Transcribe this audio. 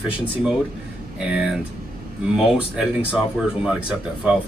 Efficiency mode, and most editing softwares will not accept that file.